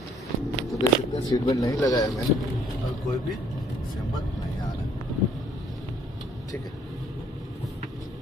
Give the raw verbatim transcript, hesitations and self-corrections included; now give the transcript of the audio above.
तो देख सकते हैं सीट बेल्ट नहीं लगाया मैंने और कोई भी सिंबल नहीं आ रहा, ठीक है।